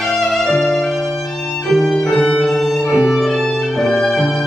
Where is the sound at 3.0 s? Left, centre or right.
Centre.